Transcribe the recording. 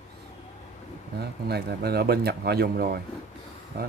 Đó, con này là ở bên Nhật họ dùng rồi. Đó.